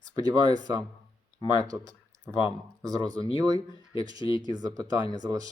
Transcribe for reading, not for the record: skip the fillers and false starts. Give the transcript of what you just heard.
Сподіваюся, метод вам зрозумілий. Якщо є якісь запитання, залишайте.